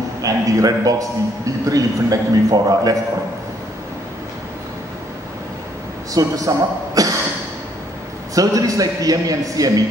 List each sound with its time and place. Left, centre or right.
0.2 s a man's voice: right
6.1 s a man's voice: right
7.0 s a sound: right
8.4 s a man's voice: right